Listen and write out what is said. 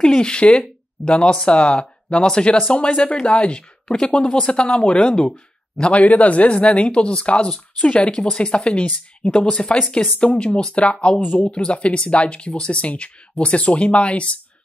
clichê da nossa geração, mas é verdade. Porque quando você está namorando, na maioria das vezes, né, nem em todos os casos, sugere que você está feliz. Então você faz questão de mostrar aos outros a felicidade que você sente. Você sorri mais.